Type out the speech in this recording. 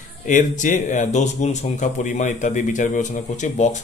এর যে দোষ গুণ সংখ্যা পরিমাণ ইত্যাদি বিচার বিবেচনা করছে বক্স।